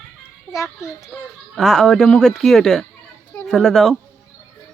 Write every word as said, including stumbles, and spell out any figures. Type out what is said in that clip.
জাকির। আ ওইটা মুখে কি, ওইটা ফেলে দাও।